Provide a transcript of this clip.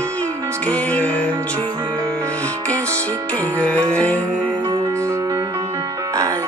Came true. Guess she gave you things I